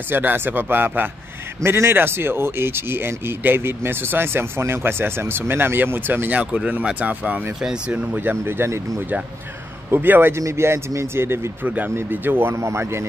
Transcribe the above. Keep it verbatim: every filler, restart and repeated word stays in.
Ase ɔda ase papaapa. Mede ne da so yɛ O H E N E David. Mesosɔ nsɛmfo ne nkwasi asɛm so. Me na meyɛ mutu a menya akoduro no matan fa memfa nsuo no mogya, mede ogya na ɛdi mogya. Obi a wagye me biara ntumi ntie David program no bi gye wɔn ma ɔmadwene.